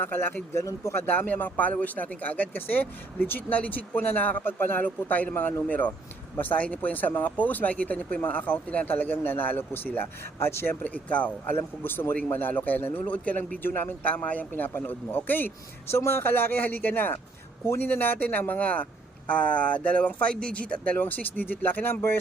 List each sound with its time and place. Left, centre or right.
0.0 s speech: left
0.5 s speech: left
0.9 s speech: left
10.8 s speech: left
11.5 s speech: left